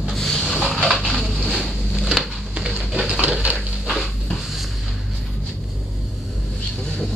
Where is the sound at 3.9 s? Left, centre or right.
Centre.